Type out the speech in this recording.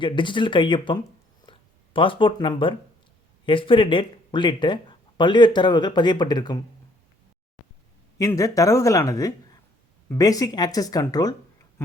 Digital கையொப்பம், passport number, expiry date உள்ளிட்ட பல்வேறு தரவுகள் பதியப்பட்டிருக்கும். இந்த தரவுகளானது பேசிக் ஆக்சஸ் கண்ட்ரோல்.